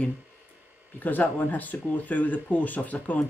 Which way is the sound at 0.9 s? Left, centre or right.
Left.